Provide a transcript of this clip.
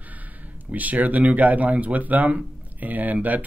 We shared the new guidelines with them, and that